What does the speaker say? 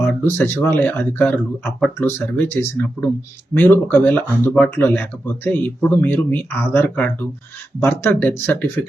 Ward సచివాలయ అధికారులు అప్పట్లో సర్వే చేసినప్పుడు మీరు ఒకవేళ అందుబాటులో లేకపోతే ఇప్పుడు మీరు మీ ఆధార్ కార్డు, భర్త డెత్ సర్టిఫికెట్.